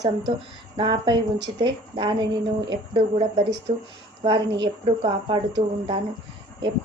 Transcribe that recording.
నాపై ఉంచితే దానిని నేను ఎప్పుడూ కూడా భరిస్తూ వారిని ఎప్పుడూ కాపాడుతూ ఉంటాను.